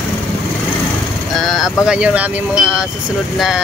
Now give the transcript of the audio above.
Abangan nyo ang aming mga susunod na.